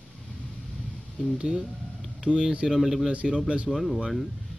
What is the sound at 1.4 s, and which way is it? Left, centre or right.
Speech, right.